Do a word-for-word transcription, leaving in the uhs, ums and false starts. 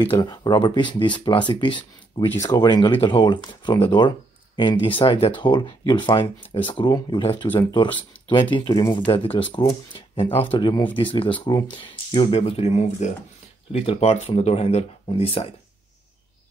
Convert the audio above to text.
Little rubber piece, this plastic piece, which is covering a little hole from the door, and inside that hole you'll find a screw. You'll have to use a Torx twenty to remove that little screw, and after you remove this little screw, you'll be able to remove the little part from the door handle on this side.